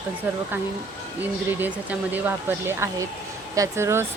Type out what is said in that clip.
पण सर्व काही इन्ग्रेडियंट्स ह्याच्यामध्ये वापरले आहेत. त्याचं रस.